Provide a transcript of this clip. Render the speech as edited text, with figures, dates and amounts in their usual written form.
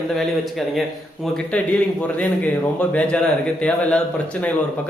எந்த வேலையும் வச்சுக்காதீங்க. உங்ககிட்ட டீலிங் போடுறதே எனக்கு ரொம்ப பேஜாரா இருக்கு. தேவையில்லாத பிரச்சனைகள் ஒரு பக்கம்.